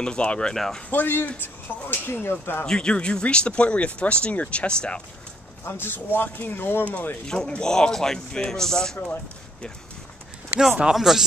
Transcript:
In the vlog right now. What are you talking about? You reached the point where you're thrusting your chest out. I'm just walking normally. You don't walk like this. Yeah. No, stop I'm just.